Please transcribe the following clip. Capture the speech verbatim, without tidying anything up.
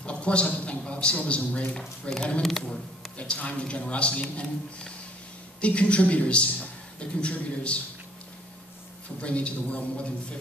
Of course, I have to thank Bob Silvers and Ray, Ray Hedeman for their time, their generosity, and the contributors, the contributors for bringing to the world more than fifty.